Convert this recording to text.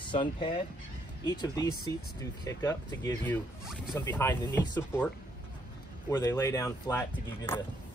Sunpad. Each of these seats do kick up to give you some behind the knee support, or they lay down flat to give you the